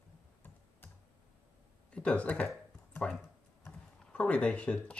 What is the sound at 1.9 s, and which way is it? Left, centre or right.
Speech, centre.